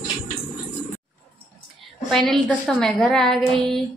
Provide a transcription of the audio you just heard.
Finally दोस्तों मैं घर आ गई।